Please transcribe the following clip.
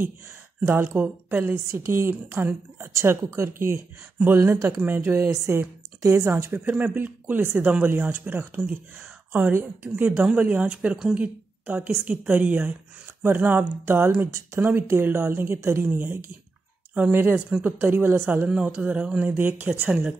दाल को पहले सीटी अच्छा कुकर की बोलने तक मैं जो है इसे तेज़ आंच पे, फिर मैं बिल्कुल इसे दम वाली आंच पे रख दूँगी। और क्योंकि दम वाली आंच पे रखूँगी ताकि इसकी तरी आए, वरना आप दाल में जितना भी तेल डाल देंगे तरी नहीं आएगी। और मेरे हस्बैंड को तरी वाला सालन ना हो तो ज़रा उन्हें देख के अच्छा नहीं लगता।